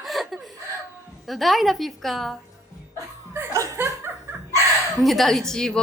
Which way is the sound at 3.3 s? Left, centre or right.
Right.